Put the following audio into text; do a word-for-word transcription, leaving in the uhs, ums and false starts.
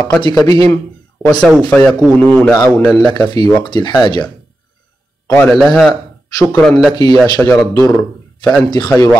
علاقتك بهم، وسوف يكونون عونا لك في وقت الحاجة. قال لها: شكرا لك يا شجرة الدر، فأنت خير.